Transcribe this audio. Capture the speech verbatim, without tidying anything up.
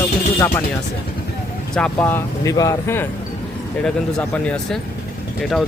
কিন্তু জাপানি আছে, চাপা লিভার, হ্যাঁ, এটা কিন্তু জাপানি আছে, এটাও।